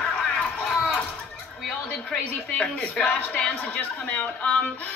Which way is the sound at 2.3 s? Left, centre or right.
Left.